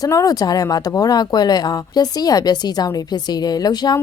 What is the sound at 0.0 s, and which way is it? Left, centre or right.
Speech, left.